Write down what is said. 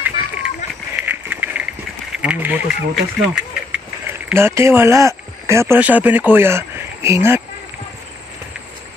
Ah, may butas-butas, no? Dati wala. Kaya pala sabi ni Kuya, ingat.